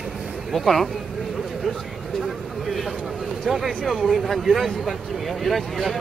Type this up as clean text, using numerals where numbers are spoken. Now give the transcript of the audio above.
못 가나? 정확하게 시간 모르겠는데 한 11시 반쯤이요. 11시, 11시.